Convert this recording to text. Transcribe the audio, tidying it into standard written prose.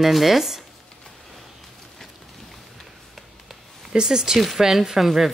And then this. This is to friend from